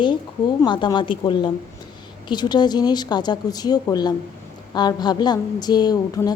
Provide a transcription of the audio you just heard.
খুব মাতামাতি করলাম, কিছুটা জিনিস কাচাকুচিও করলাম। আর ভাবলাম যে উঠোনে।